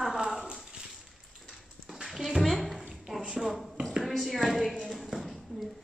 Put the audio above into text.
Can you come in? Oh, sure. Let me see your ID again.